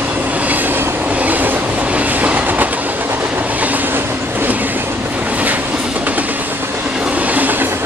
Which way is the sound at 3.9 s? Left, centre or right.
Right.